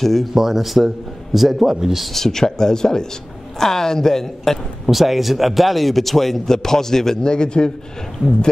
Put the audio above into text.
minus the Z1. We just subtract those values. And then I'm saying is a value between the positive and negative.